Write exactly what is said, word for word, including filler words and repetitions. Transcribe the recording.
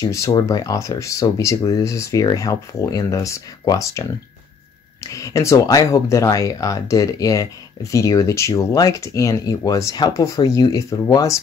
To sort by authors. So basically this is very helpful in this question. And so I hope that I uh, did a video that you liked and it was helpful for you. If it was,